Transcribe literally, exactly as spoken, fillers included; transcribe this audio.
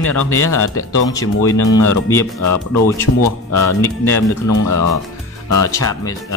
អ្នកនរគ្នាតាក់ទងជាមួយនឹងរបៀបប្ដូរឈ្មោះ nickname នៅក្នុង chat។